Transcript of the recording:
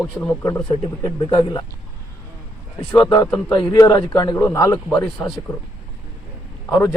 ಪಕ್ಷದ ಮುಖಂಡರ ಸರ್ಟಿಫಿಕೇಟ್ ಬೇಕಾಗಿಲ್ಲ. ವಿಶ್ವನಾಥ್ ಅಂತ ಹಿರಿಯ ರಾಜಕಾರಣಿಗಳು, 4 ಬಾರಿ ಶಾಸಕರು ಅವರು.